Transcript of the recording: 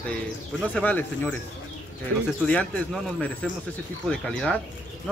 Pues no se vale, señores. Los estudiantes no nos merecemos ese tipo de calidad.